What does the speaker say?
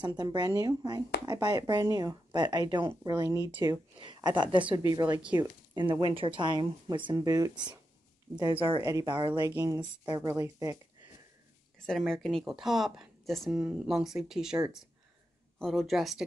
Something brand new, I buy it brand new, but I don't really need to. I thought this would be really cute in the winter time with some boots. Those are Eddie Bauer leggings. They're really thick. Like I said, American Eagle top, just some long sleeve t-shirts, a little dress to